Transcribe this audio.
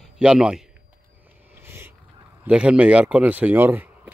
Ya no hay. Déjenme llegar con el señor.